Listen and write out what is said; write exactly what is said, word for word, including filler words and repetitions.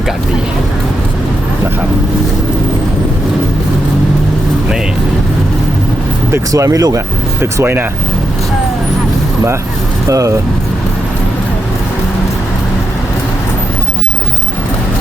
ากาศดี นะครับ นี่ ตึกสวยไหมลูกอะตึกสวยนะ มาเออ